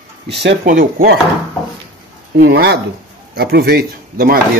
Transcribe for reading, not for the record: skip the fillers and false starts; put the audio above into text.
E sempre quando eu corto um lado, aproveito da madeira.